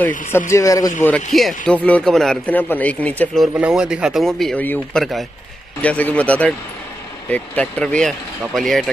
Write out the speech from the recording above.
सब्जी वगैरह कुछ बो रखी है। 2 फ्लोर का बना रहे थे ना अपन, एक नीचे फ्लोर बना हुआ दिखाता हूँ अभी, और ये ऊपर का है। जैसे कि मैं बताता, एक ट्रैक्टर भी है, पापा लिया है।